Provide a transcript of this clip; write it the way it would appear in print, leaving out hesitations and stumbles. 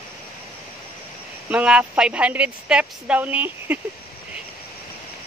Mga 500 steps daw ni.